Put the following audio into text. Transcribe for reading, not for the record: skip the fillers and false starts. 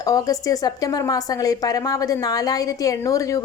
August, September മാസങ്ങളിൽ പരമാവധി 4800 രൂപ.